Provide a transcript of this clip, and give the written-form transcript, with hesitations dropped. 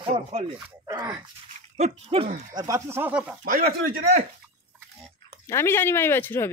আমি জানি মাই বাছুর হবে।